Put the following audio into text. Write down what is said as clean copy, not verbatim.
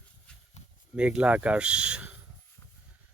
মেঘলা আকাশ।